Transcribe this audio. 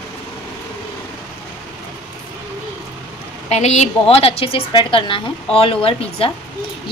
पहले ये बहुत अच्छे से स्प्रेड करना है all over pizza.